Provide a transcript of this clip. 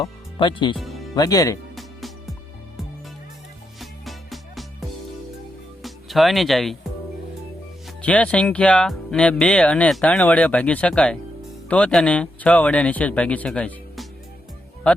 25 વગેરે. 6ની ચાવી. જે સંખ્યાને 2 અને 3 વડે ભાગી શકાય તો તેને 6 વડે નિશેષ ભાગી શકાય છે.